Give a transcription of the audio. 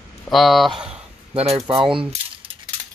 Then I found